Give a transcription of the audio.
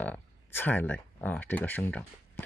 菜类啊，这个生长。